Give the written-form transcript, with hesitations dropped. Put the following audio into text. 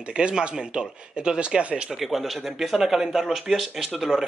Que es más mentol. Entonces, ¿qué hace esto? Que cuando se te empiezan a calentar los pies, esto te lo